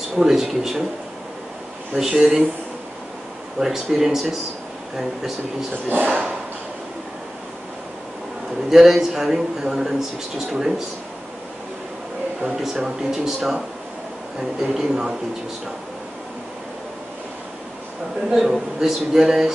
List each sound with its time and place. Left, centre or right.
0.1 s a man's voice: centre
2.0 s a man's voice: centre
2.2 s speech: right
3.5 s a man's voice: centre
5.9 s speech: right
8.6 s a man's voice: centre
12.8 s a man's voice: centre
18.3 s a man's voice: centre